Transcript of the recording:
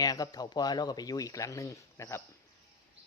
กับเฒ่าพ่อเราก็ไปอยู่อีกหลังหนึงนะครับ